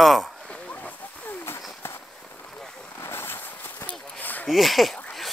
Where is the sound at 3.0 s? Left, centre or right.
Left.